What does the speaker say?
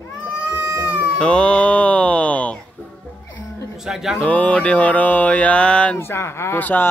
Tuh. Tuh dihoroyan. Usaha.